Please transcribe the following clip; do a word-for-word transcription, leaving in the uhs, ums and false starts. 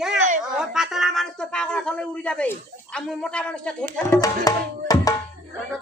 হ্যাঁ, ওই পাতলা মানুষ তো পাগলা থলে উড়ে যাবে, আমি মোটা মানুষটা ধরে থাকলে তো কি করিব?